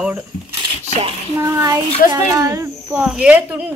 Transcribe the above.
ಏ ತುಂಡು.